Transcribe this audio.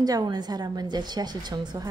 혼자 오는 사람은 이제 지하실 청소하고.